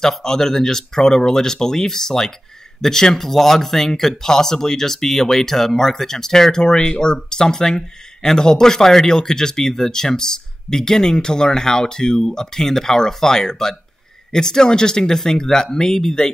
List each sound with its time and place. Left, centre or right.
0.2 s speech: centre